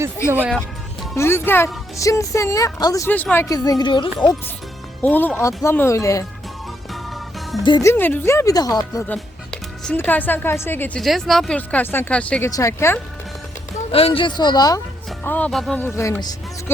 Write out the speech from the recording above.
Sinemaya. Rüzgar, şimdi seninle alışveriş merkezine giriyoruz. Ops. Oğlum atlama öyle. Dedim ve Rüzgar bir daha atladım. Şimdi karşıdan karşıya geçeceğiz. Ne yapıyoruz karşıdan karşıya geçerken? Önce sola. Aa, babam buradaymış.